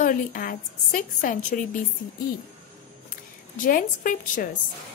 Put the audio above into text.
early as 6th century BCE. Jain scriptures.